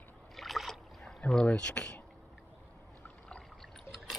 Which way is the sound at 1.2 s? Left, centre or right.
Centre.